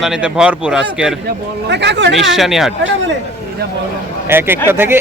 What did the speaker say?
আমদানিতে ভরপুর আজকের মিরশ্বানী হাট। এক একটা থেকে।